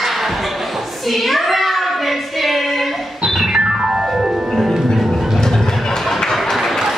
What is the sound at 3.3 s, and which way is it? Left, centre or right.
Music, centre.